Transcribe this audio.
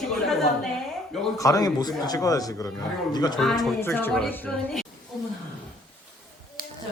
쓰러졌네. 가령이 모습도 찍어야지 그러면. 네가 저쪽 찍어야지. 어머나.